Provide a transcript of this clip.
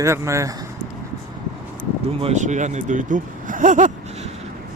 Наверное, думаю, що я не дойду.